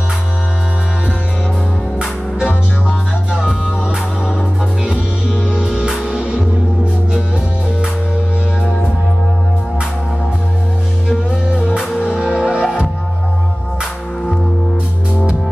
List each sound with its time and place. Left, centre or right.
2.0 s music: right
4.8 s music: centre
11.2 s music: right